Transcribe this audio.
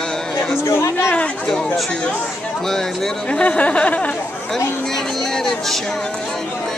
Let's go. Don't you, my little light, I'm gonna let it shine.